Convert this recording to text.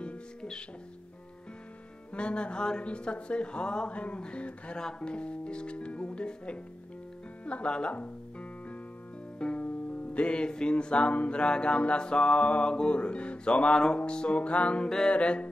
Geschäft. Men den har visat sig ha en terapeutiskt god effekt. La la la. Det finns andra gamla sagor som man också kan berätta.